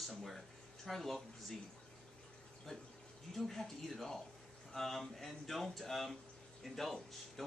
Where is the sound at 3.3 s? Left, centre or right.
Centre.